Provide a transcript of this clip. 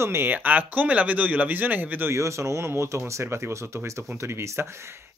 Me, a come la vedo io, la visione che vedo io, io sono uno molto conservativo sotto questo punto di vista.